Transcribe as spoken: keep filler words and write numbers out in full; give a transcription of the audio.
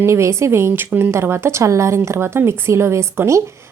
అన్నీ వేసి వేయించుకున్న తర్వాత చల్లారిన తర్వాత మిక్సీలో వేసుకొని.